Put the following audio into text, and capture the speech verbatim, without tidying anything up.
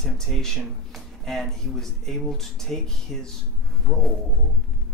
Temptation, and he was able to take his role.